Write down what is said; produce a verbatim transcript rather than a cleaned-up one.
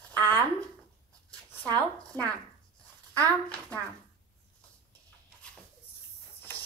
Am sau n-am. Am, n-am.